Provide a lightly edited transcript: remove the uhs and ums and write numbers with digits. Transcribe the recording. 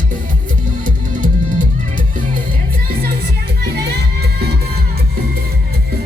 แดนเซอร์ส่งเสียงหน่อยแล้ว